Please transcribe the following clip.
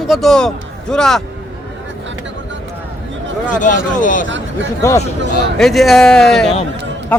কত জোড়া? 210। এই যে।